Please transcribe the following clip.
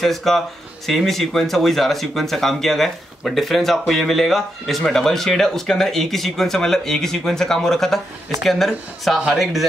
इसका सेम ही सीक्वेंस है, वही ज़ारा सीक्वेंस से काम किया गया है, बट डिफरेंस आपको ये मिलेगा, इसमें डबल शेड है, उसके अंदर एक ही सीक्वेंस है, मतलब एक ही सीक्वेंस से काम हो रखा था। इसके अंदर हर एक डिजाइन।